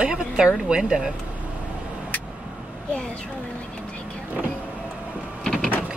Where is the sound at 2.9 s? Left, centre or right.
Centre.